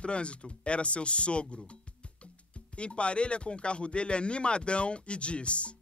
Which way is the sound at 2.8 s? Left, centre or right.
Left.